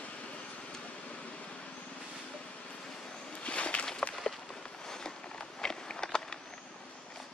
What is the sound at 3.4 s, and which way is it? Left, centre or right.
Walk, left.